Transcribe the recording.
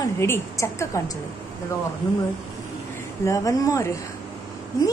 എടി ചക്ക കാണിച്ചത് ഇതൊക്കെ ഉറങ്ങുന്നത് ലവന്മാര്. ഇനി.